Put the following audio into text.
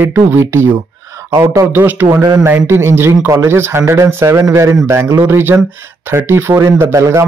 To VTU. Out of those 219 engineering colleges, 107 were in Bangalore region, 34 in the Belgaum